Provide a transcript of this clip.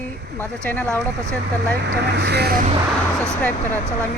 माझं चॅनल आवडत असेल तर like, comment, share आणि सबस्क्राईब करा. चला मी.